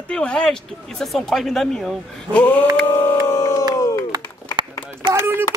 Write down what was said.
Tem o resto, isso é São Cosme e Damião. Oh! Barulho.